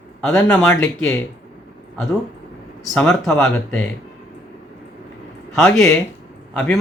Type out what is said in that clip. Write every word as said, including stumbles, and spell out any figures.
ಅದನ್ನು ಮಾಡಲಿಕ್ಕೆ ಅದು ಸಮರ್ಥವಾಗುತ್ತೆ. ಹಾಗೆ. ಅಭಿಮಾನ.